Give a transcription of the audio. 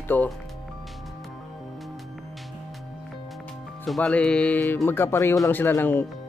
Ito. So bale magkapareho lang sila ng